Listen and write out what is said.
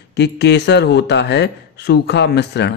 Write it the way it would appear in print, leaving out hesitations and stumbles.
कि केसर होता है सूखा मिश्रण।